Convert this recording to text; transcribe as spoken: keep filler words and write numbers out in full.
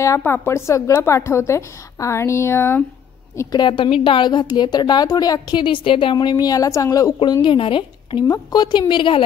पापड सगळं पाठवते. आणि इकडे आता मी डाळ घातली आहे, तर डाळ थोडी अख्खी दिसते, त्यामुळे मी याला चांगलं उकळून घेणार आहे आणि मग कोथिंबीर घालायची.